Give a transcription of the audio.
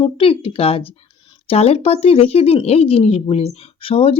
ছোট্ট একটি কাজ। চালের পাত্রে রেখে দিন এই জিনিসগুলি। সহজে।